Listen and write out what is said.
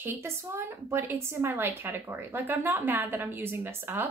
Hate this one, but it's in my like category. Like, I'm not mad that I'm using this up.